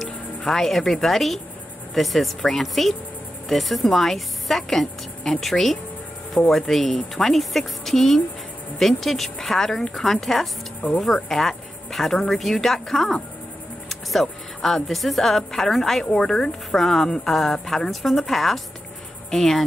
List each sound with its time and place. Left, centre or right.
0.5 s a woman's voice: centre